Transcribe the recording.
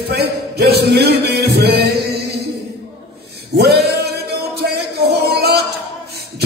Faith, just a little bit of faith. Well, it don't take a whole lot.